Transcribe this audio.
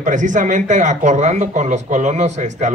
Precisamente acordando con los colonos a